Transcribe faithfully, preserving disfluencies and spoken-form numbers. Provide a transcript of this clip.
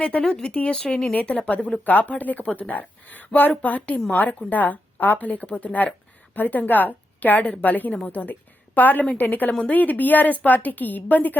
నేతలు ద్వితీయ శ్రేణి నేతల పదవులు కాపాడలేకపోతున్నారు. వారు పార్టీ మారకుండా ఆపలేకపోతున్నారు. ఫలితంగా క్యాడర్ బలహీనమవుతోంది. పార్లమెంట్ ఎన్నికల ముందు ఇది బీఆర్ఎస్ పార్టీకి ఇబ్బందికర.